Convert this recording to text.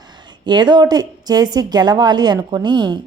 ఏదో ఒకటి చేసి గెలవాలి అనుకుని.